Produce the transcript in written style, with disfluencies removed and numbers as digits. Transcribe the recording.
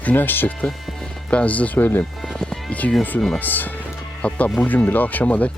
Güneş çıktı. Ben size söyleyeyim. 2 gün sürmez. Hatta bugün bile akşama dek.